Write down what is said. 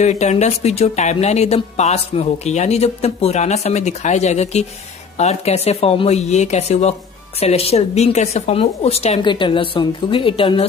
Eternals भी जो timeline एकदम पास्ट में होगी, यानी जब एकदम पुराना समय दिखाया जाएगा कि अर्थ कैसे फॉर्म हुआ, ये कैसे हुआ, सेलेस्टियल बीइंग कैसे फॉर्म हुआ, उस टाइम के इटर्नल्स होंगे, क्योंकि इटर्नल्स।